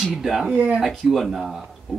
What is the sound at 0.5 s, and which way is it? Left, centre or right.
Speech, right.